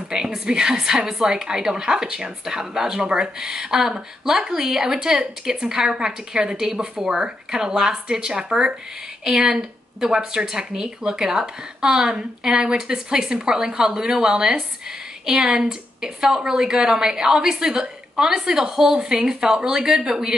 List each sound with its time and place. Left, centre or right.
0.1 s a woman's voice: centre
3.7 s a woman's voice: centre